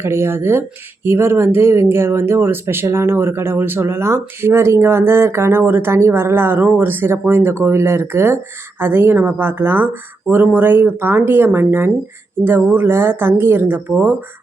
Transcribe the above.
கிடையாது. இவர் வந்து இங்கே வந்து ஒரு ஸ்பெஷலான ஒரு கடவுள் சொல்லலாம். இவர் இங்கே வந்ததற்கான ஒரு தனி வரலாறும் ஒரு சிறப்பும் இந்த கோவிலில் இருக்குது. அதையும் நம்ம பார்க்கலாம். ஒரு முறை பாண்டிய மன்னன் இந்த ஊரில் தங்கி இருந்தப்போ.